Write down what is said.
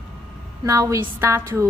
Now we start to